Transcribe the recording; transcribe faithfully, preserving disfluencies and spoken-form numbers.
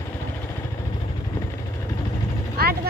आठ।